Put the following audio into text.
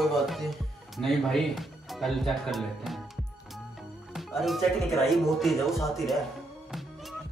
कोई बात नहीं। नहीं भाई, पहले चेक कर लेते हैं। अरे चेक नहीं कराई, बहुत तेज है वो, साथ ही रह।